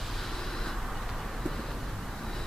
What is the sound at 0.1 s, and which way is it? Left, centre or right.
Vehicle, centre.